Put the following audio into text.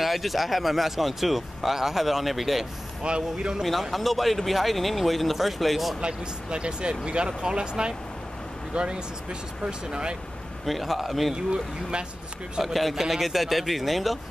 I have my mask on too. I have it on every day. All right, well, we don't know. I mean, I'm nobody to be hiding anyways in the first place. Well, like I said, we got a call last night regarding a suspicious person, all right? I mean, you matched the description. Can I get that deputy's name though?